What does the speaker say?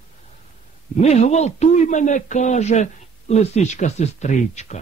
Не гвалтуй мене, каже лисичка-сестричка.